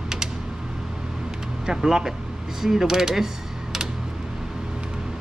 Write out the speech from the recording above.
Just block it. You see the way it is?